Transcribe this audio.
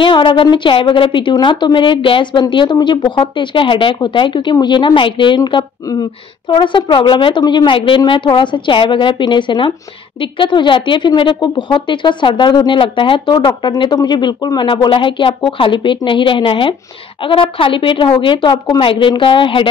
और अगर मैं चाय वगैरह पीती हूँ ना तो मेरे गैस बनती है, तो मुझे बहुत तेज़ का हेडेक होता है, क्योंकि मुझे ना माइग्रेन का थोड़ा सा प्रॉब्लम है। तो मुझे माइग्रेन में थोड़ा सा चाय वगैरह पीने से ना दिक्कत हो जाती है, फिर मेरे को बहुत तेज़ का सर दर्द होने लगता है। तो डॉक्टर ने तो मुझे बिल्कुल मना बोला है कि आपको खाली पेट नहीं रहना है, अगर आप खाली पेट रहोगे तो आपको माइग्रेन का हेडेक।